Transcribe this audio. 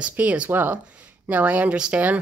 SP as well. Now I understand.